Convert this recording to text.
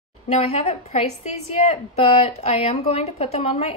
Now I haven't priced these yet, but I am going to put them on my